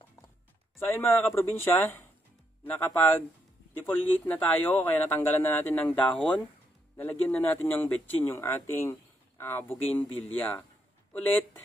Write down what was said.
So ayun mga kaprobinsya, nakapag-defoliate na tayo, kaya natanggalan na natin ng dahon. Nalagyan na natin yung betchin, yung ating bougainvillea. Ulit,